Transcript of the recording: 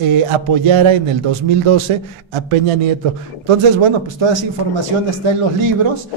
apoyara en el 2012 a Peña Nieto. Entonces, bueno, pues toda esa información está en los libros.